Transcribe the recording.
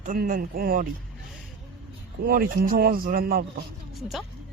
뜯는 꽁어리. 꽁어리 중성화 수술 했나 보다. 진짜?